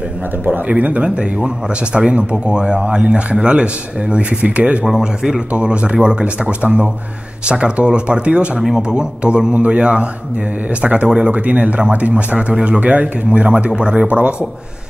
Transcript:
En una temporada. Evidentemente, y bueno, ahora se está viendo un poco a líneas generales lo difícil que es, volvemos a decirlo, todos los de arriba lo que le está costando sacar todos los partidos. Ahora mismo, pues bueno, todo el mundo ya, esta categoría lo que tiene, el dramatismo de esta categoría es lo que hay, que es muy dramático por arriba y por abajo.